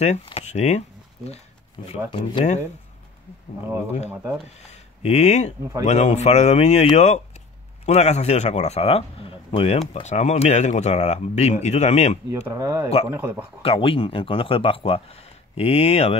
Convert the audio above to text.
Sí. El Frecuente. Una nueva cosa de matar. Y bueno, un faro de dominio y yo una cazacielos acorazada. Muy bien, pasamos. Mira, yo tengo otra rara. Brim, y tú también. Y otra rara, el conejo de Pascua. Kawin, el conejo de Pascua. Y a ver.